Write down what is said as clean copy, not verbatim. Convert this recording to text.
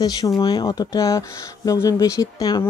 সময় অতটা লোকজন বেশি তেমন।